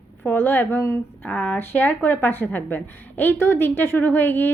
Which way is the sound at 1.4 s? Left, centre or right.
Left.